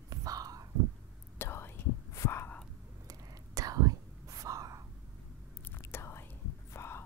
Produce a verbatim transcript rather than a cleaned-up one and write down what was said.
Four, three, four, three, four, three, four.